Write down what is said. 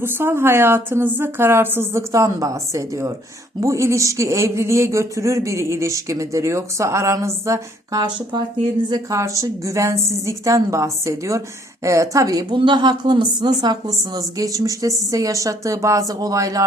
Duygusal hayatınızda kararsızlıktan bahsediyor. Bu ilişki evliliğe götürür bir ilişki midir? Yoksa aranızda karşı partnerinize karşı güvensizlikten bahsediyor. Tabii bunda haklı mısınız? Haklısınız. Geçmişte size yaşattığı bazı olaylar.